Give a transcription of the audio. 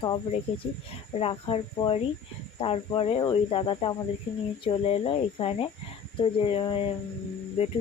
সব রেখেছি। রাখার পরই তারপরে ওই দাদাটা আমাদেরকে নিয়ে চলে এলো এখানে। তো যে বেটু।